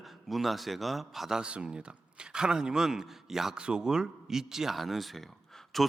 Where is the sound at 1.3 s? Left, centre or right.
Right; by 3.5 s centre.